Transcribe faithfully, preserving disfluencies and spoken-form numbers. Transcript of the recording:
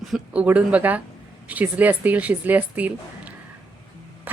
उघडून बघा, शिजले असतील, शिजले असतील.